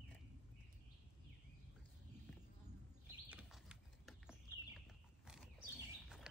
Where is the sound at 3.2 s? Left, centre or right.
Centre.